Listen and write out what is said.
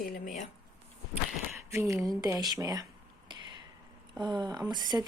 Eləməyə, vinilini dəyişməyə. Amma sizə.